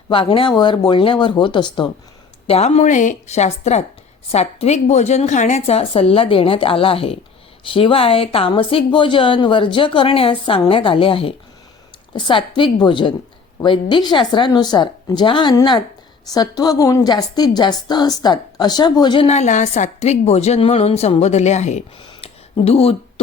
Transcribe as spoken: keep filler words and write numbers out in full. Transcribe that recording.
वागण्यावर, बोलण्यावर होत असतो. त्यामुळे शास्त्रात सात्विक भोजन खाण्याचा सल्ला देण्यात आला आहे. शिवाय तामसिक भोजन वर्ज्य करण्यास सांगण्यात आले आहे. सात्विक भोजन. वैदिक शास्त्रानुसार ज्या अन्नात सत्वगुण जास्तीत जास्त असतात, अशा भोजनाला सात्विक भोजन म्हणून संबोधले आहे. दूध.